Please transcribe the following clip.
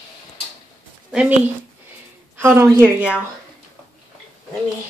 Let me hold on here, y'all. Let me.